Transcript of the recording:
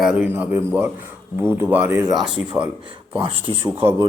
13ই November বুধবারের রাশিফল। পাঁচটি সুখবর।